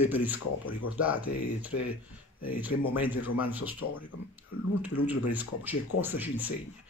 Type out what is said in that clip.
Periscopo, ricordate i tre momenti del romanzo storico? L'ultimo è l'utile periscopo, cioè cosa ci insegna.